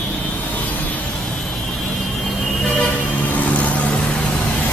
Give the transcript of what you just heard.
(no speech)